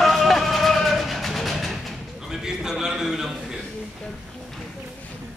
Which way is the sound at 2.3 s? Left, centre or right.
Centre.